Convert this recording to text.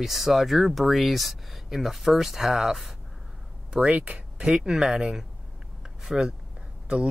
We saw Drew Brees in the first half break Peyton Manning for the